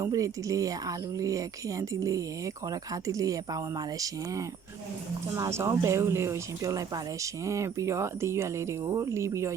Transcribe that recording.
ရုံးပတီသီးလေးရဲ့အာလူးလေးရဲ့ခရမ်းသီးလေးရဲ့ဂေါ်ရခါးသီးလေးရဲ့ပါဝင်ပါတယ်ရှင်။ပထမဆုံးဘဲဥလေးကိုရင်ပြုတ်လိုက်ပါတယ်ရှင်။ပြီးတော့အသီးရွက်လေးတွေကိုလှီးပြီးတော့